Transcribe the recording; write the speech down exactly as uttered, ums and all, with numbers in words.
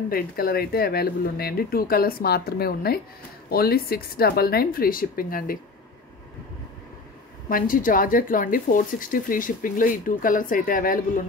Red colour అయితే available ఉన్నాయండి. Two colours మాత్రమే ఉన్నాయి. Only six double nine free shipping అండి. మంచి జార్జెట్లో అండి. Four sixty free షిప్పింగ్లో ఈ టూ కలర్స్ అయితే అవైలబుల్ ఉన్నాయి.